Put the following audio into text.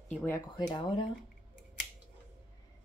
Y voy a coger ahora.